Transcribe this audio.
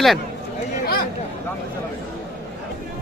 দিলেন?